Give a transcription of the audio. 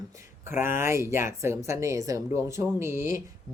ใครอยากเสริมเสน่ห์เสริมดวงช่วงนี้